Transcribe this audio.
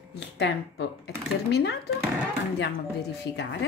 Il tempo è terminato, andiamo a verificare.